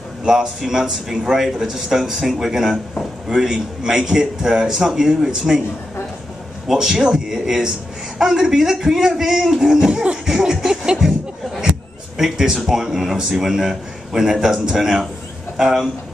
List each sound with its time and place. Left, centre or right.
0.2 s a man's voice: centre
6.7 s a man's voice: centre
10.2 s a sound: centre
12.2 s a man's voice: centre